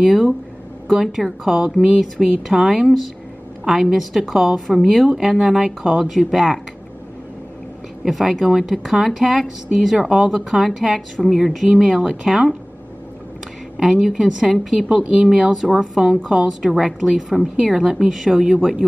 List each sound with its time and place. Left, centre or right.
0.0 s a woman's voice: centre
8.0 s a woman's voice: centre
13.7 s a woman's voice: centre